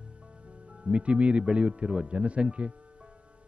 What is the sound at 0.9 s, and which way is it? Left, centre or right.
Speech, right.